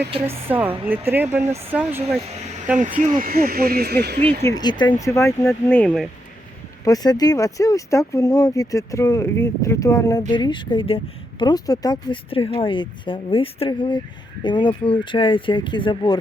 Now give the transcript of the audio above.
Краса, не треба насаджувати там цілу купу різних квітів і танцювати над ними. Посадив, а це ось так воно від тротуарна доріжка йде, просто так вистригається. Вистригли, і воно виходить, як і забор.